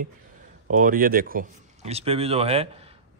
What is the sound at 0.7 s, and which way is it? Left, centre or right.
Speech, right.